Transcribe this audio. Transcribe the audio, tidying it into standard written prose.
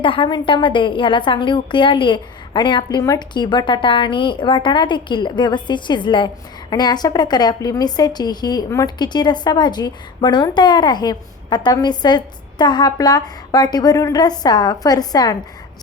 10 मिनिटांमध्ये याला चांगली उकळी आली आहे आणि आपली मटकी, बटाटा आणि वाटाणा देखील व्यवस्थित शिजला आहे. आणि अशा प्रकारे आपली मिसळची ही मटकीची रस्सा भाजी बनवून तयार आहे. आता मिसळचा हा आपला वाटी भरून रस्सा, फरसाण.